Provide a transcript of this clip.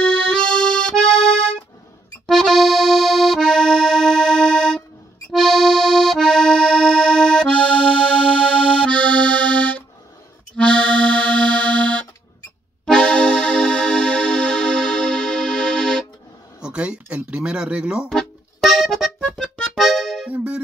Ok, el primer arreglo.